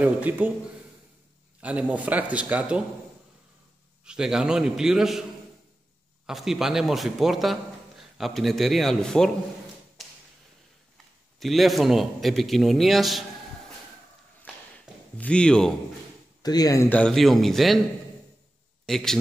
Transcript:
Τύπου, ανεμοφράκτης κάτω, στεγανώνει πλήρως αυτή η πανέμορφη πόρτα από την εταιρεία Aluform. Τηλέφωνο επικοινωνίας 2 392 0.